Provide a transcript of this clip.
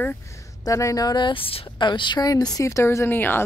That I noticed. I was trying to see if there was any